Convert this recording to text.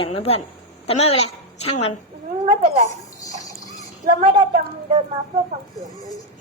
ยงนะเพื่อน แต่ไม่เป็นไรช่างมัน อืมไม่เป็นไร เราไม่ได้จำเดินมาเพื่อฟังเสียงมัน